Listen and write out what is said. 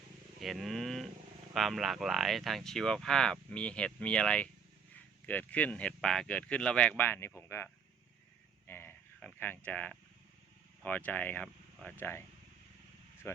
เห็นความหลากหลายทางชีวภาพ มีเห็ดมีอะไร เกิดขึ้นเห็ดป่าเกิดขึ้นละแวกบ้านนี้ผมก็ ค่อนข้างจะ พอใจครับพอใจ ส่วน